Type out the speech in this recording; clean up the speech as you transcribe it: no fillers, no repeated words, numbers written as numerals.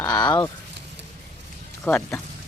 కోద్దాం.